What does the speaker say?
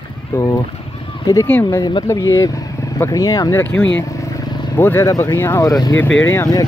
तो ये देखें, मतलब ये बकरियाँ हमने रखी हुई हैं, बहुत ज़्यादा बकरियाँ, और ये भेड़ें हमने।